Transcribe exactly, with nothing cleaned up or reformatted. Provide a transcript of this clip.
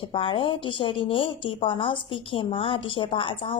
ဖြစ်ပါတယ်။ တီချယ်ဒီနေ့ဒီပေါ့နော် speaking မှာတီချယ်ဘာအကြောင်း